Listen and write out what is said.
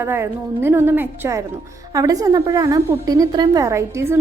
അതായിരുന്നു, ഒന്നിനൊന്ന് മെച്ചമായിരുന്നു. അവിടെ ചെന്നപ്പോഴാണ് പുട്ടിന് ഇത്രയും വെറൈറ്റീസ്.